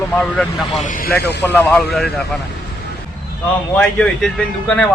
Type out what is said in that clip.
માળ ઉડાડી નાખવાનો, એટલે કે ઉપરલા વાળ ઉડાડી નાખવાના. તો હું આવી ગયો હિતેશભાઈ દુકાને.